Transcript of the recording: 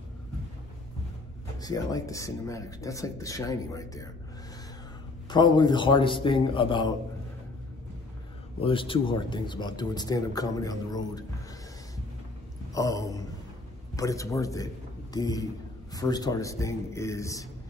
See, I like the cinematics. That's like The Shining right there. Probably the hardest thing about, well, there's two hard things about doing stand-up comedy on the road. But it's worth it. The first hardest thing is